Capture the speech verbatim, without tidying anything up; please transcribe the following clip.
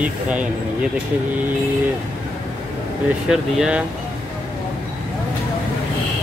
ठीक है या नहीं। ये देखिए जी, प्रेशर दिया है।